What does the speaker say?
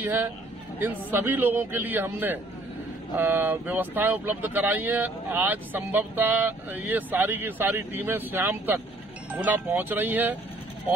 है। इन सभी लोगों के लिए हमने व्यवस्थाएं उपलब्ध कराई हैं। आज संभवतः ये सारी की सारी टीमें शाम तक गुना पहुंच रही हैं।